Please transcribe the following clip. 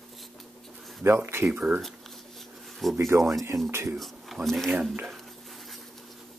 belt keeper will be going into on the end.